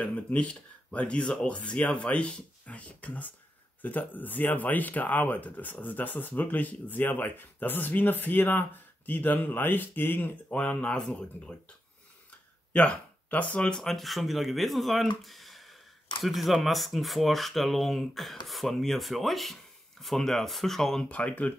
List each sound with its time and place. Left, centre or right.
0.0 s speech: left
10.5 s speech: left
12.7 s speech: left
13.6 s speech: centre
13.8 s speech: centre
21.1 s speech: left